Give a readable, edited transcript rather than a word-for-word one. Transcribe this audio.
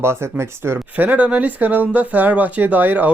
Bahsetmek istiyorum. Fener Analiz kanalında Fenerbahçe'ye dair